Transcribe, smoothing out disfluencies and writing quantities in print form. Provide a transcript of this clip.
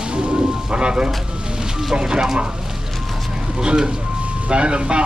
王大哥，中枪吗？不是，来200。